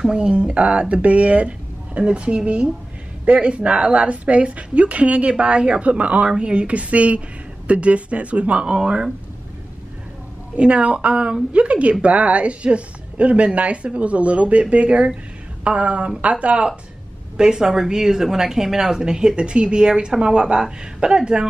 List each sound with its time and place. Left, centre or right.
0.0 s a woman's voice: right
8.6 s a woman's voice: right
10.5 s a woman's voice: right
17.4 s speech: centre